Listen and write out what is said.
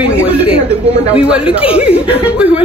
Was there. We were looking. We were.